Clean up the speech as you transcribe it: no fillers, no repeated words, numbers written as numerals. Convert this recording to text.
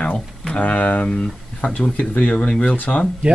Now, in fact, do you want to keep the video running real time? Yeah.